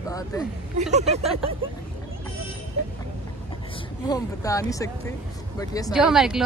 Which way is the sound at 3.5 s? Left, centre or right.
Centre.